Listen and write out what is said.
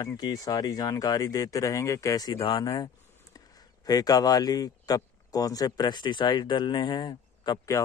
की सारी जानकारी देते रहेंगे, कैसी धान है, फेंका वाली, कब कौन से पेस्टिसाइड डलने हैं, कब क्या।